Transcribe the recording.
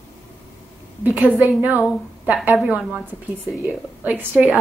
Because they know that everyone wants a piece of you. Like, straight up.